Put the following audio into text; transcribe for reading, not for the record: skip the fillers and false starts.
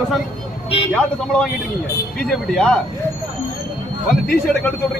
யார்கிட்ட சம்பளம் வாங்கிட்டு இருக்கீங்க? பிஜேபிட்டியா? வந்து டி ஷர்ட்டை கட்ட சொல்றீங்க.